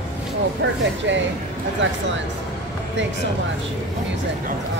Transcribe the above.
Oh, perfect, Jay. That's excellent. Thanks so much. Music. That's